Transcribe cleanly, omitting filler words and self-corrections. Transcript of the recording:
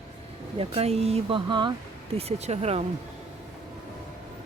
Яка її вага? 1000 грам.